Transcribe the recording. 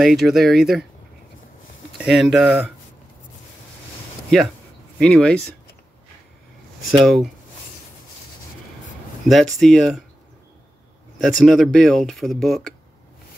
Major there either. And yeah, anyways, so that's another build for the book.